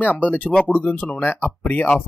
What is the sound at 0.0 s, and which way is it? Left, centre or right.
Speech, left.